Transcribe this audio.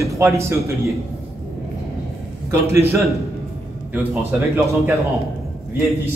Trois lycées hôteliers. Quand les jeunes des Hauts-de-France, avec leurs encadrants, viennent ici,